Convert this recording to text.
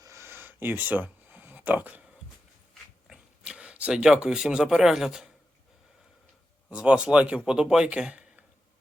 І все. Так. Все, дякую всім за перегляд. З вас лайки, вподобайки.